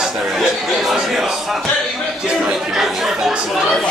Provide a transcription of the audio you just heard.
Stereotypical Aussies just making really offensive jokes.